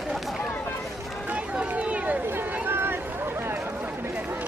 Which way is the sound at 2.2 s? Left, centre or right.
Right.